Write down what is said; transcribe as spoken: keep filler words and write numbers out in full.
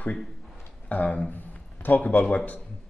Quick um, talk about what.